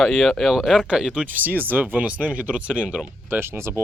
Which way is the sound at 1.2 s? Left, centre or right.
Right.